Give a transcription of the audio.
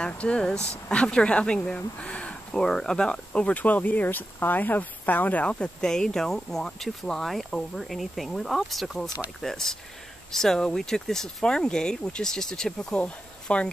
Fact is, after having them for about over 12 years, I have found out that they don't want to fly over anything with obstacles like this. So we took this farm gate, which is just a typical farm